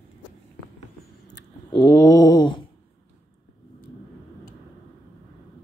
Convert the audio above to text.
Oh.